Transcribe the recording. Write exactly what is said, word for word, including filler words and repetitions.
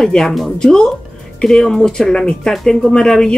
Vayamos. Yo creo mucho en la amistad, tengo maravillosos.